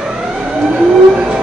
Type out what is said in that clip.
(no speech)